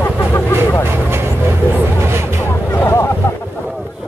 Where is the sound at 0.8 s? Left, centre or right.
Right.